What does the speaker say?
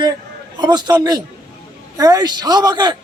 অবস্থান নেই। এই শাহবাগে।